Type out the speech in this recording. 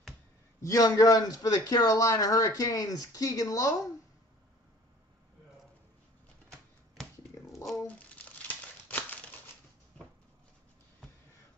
Young Guns for the Carolina Hurricanes, Keegan Lowe. Keegan Lowe.